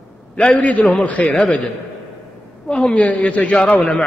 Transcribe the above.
لا يريد لهم الخير أبدا، وهم يتجارون مع.